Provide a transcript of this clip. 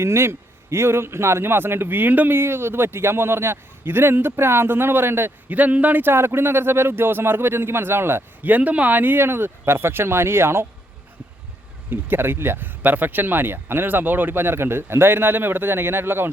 പിന്നെയും ഈ ഒരു 4-5 മാസം കഴിഞ്ഞിട്ട് വീണ്ടും ഈ ഇത് പറ്റിക്കാൻ പോകുന്ന പറഞ്ഞാൽ ഇതിനെന്ത് പ്രാന്തെന്നാണ് പറയേണ്ടത്? ഇതെന്താണ് ഈ ചാലക്കുടി നഗരസഭയിലെ ഉദ്യോഗസ്ഥന്മാർക്ക് പറ്റിയെന്ന് എനിക്ക് മനസ്സിലാവണില്ല. എന്ത് മാനിയാണത്? പെർഫെക്ഷൻ മാനിയാണോ? എനിക്കറിയില്ല. പെർഫെക്ഷൻ മാനിയ അങ്ങനെ ഒരു സംഭവം ഓടിപ്പാഞ്ഞിറക്കുന്നുണ്ട്. എന്തായിരുന്നാലും ഇവിടുത്തെ ജനകീയനായിട്ടുള്ള